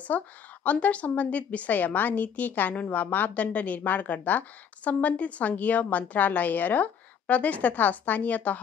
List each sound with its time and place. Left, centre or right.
0.1 s a woman's voice: left